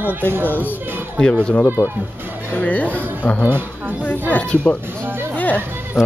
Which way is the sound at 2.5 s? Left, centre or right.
Left.